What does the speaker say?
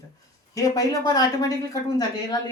हे पहिलं पद ऑटोमॅटिकली कटून जाते. याला.